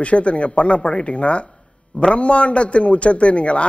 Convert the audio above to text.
விஷயத்தை நீங்கள் பண்ண பழகிட்டீங்கன்னா பிரம்மாண்டத்தின் உச்சத்தை நீங்கள்.